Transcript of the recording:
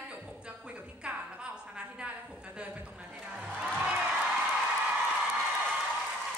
เดี๋ยวผมจะคุยกับพี่กาดแล้วก็เอาชนะให้ได้แล้วผมจะเดินไปตรงนั้นให้ได้